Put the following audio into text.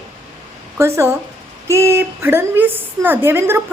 कसं की फडणवीसनं, देवेंद्र.